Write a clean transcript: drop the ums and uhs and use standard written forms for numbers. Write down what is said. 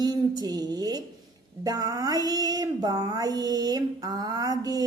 നീച്ചേ ദായേം ബായേം ആകെ.